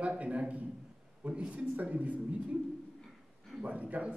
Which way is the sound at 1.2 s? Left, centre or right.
Right.